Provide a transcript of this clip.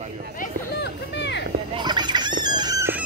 Look, come here.